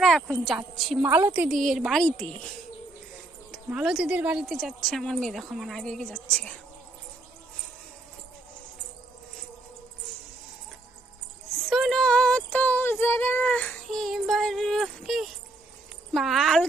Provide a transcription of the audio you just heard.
এখন যাচ্ছি মালতীদের বাড়িতে। মালতীদের বাড়িতে যাচ্ছে আমার মেয়ে, দেখো আমার আগে আগে যাচ্ছে। শোনো তো যারা এবার কি মাল।